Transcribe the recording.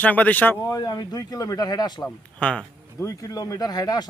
সাংবাদিক সাহেব? ওই আমি 2 কিলোমিটার হেঁটে আসলাম। হ্যাঁ, 2 কিলোমিটার হেঁটে।